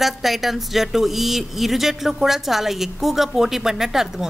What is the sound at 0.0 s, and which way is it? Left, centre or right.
A woman's voice, centre.